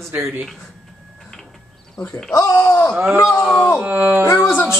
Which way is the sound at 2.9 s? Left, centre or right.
Right.